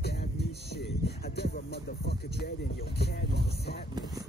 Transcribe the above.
Stab me shit. I dare a motherfucker jet in your caddy, what's happening?